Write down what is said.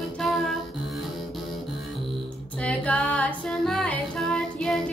ጸጋ ሰማዕታት።